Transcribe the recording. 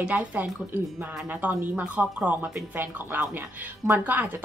ได้แฟนคนอื่นมานะตอนนี้มาครอบครองมาเป็นแฟนของเราเนี่ยมันก็อาจจะ